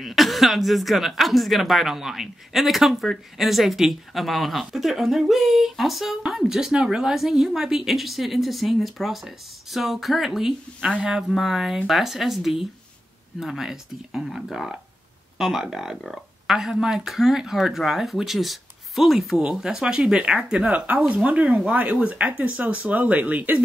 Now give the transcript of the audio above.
I'm just gonna buy it online in the comfort and the safety of my own home. But they're on their way. Also, I'm just now realizing you might be interested into seeing this process. So currently I have my last SD, not my SD, oh my God. Oh my God, girl. I have my current hard drive, which is fully full. That's why she's been acting up. I was wondering why it was acting so slow lately. It's